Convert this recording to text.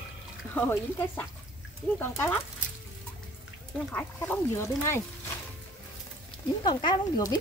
Ôi, dính cái sặc, dính con cá lóc. Chứ không phải cá bóng dừa bên đây. Dính con cá bóng dừa biết.